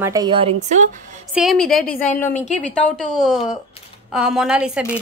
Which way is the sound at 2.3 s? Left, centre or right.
Left.